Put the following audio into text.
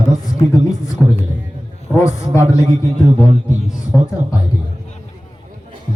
কিন্তু মিস করে গেলেন, ক্রস বার লেগে কিন্তু বলটি সোজা বাইরে।